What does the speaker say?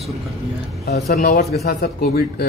शुरू कर दिया है। सर, नव वर्ष के साथ साथ कोविड।